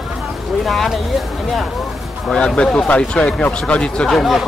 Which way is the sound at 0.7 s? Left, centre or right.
Centre.